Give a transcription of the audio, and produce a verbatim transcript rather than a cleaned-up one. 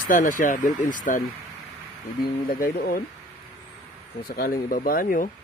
Stand na siya, built-in stand. Pwede nyo ilagay doon. Kung sakaling ibaba nyo.